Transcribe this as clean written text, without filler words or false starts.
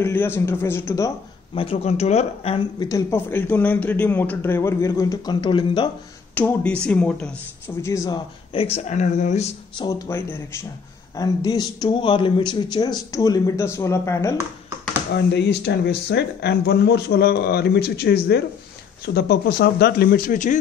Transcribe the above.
Relay interface to the microcontroller, and with help of L293D motor driver we are going to controlling the two DC motors, so which is X and another is south Y direction. And these two are limit switches to limit the solar panel on the east and west side, and one more solar limit switch is there. So the purpose of that limit switch is